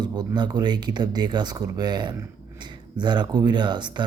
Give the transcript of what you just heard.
বোধ না করে এই কিতাব দিয়ে কাজ করবেন। যারা কবিরাজ তারা।